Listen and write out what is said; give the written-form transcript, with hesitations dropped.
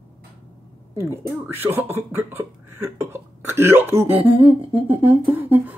Gosh.